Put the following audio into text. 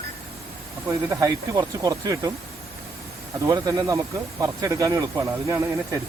അപ്പോൾ ഇതിന്റെ ഹൈറ്റ് കുറച്ച് കുറച്ച് കിട്ടും. അതുപോലെ തന്നെ നമുക്ക് പറിച്ചെടുക്കാനും എളുപ്പമാണ്. അതിനാണ് ഇങ്ങനെ ചരിച്ച്.